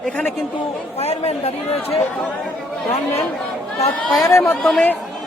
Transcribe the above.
এখানে কিন্তু ফায়ারম্যান দাঁড়িয়ে রয়েছে, গানম্যান, তার ফায়ারের মাধ্যমে।